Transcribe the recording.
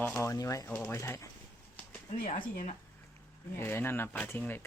เอาอันนี้ไว้ เอาออกไว้ใช้ อันนี้เอาที่เย็นอ่ะ เออไอ้นั่นนะปาทิ้งเลย